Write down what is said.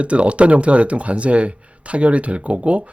어떤 형태가 됐든 관세 타결이 될 거고.